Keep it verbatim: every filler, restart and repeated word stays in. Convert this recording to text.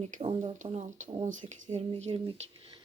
iki, on dört, on altı, on sekiz, yirmi, yirmi iki.